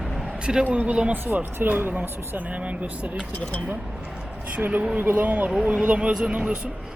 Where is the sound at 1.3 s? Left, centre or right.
Right.